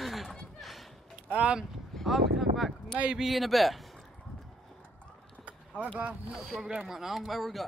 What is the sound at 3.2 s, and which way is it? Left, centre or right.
Speech, centre.